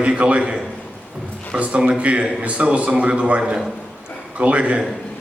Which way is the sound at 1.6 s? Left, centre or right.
Right.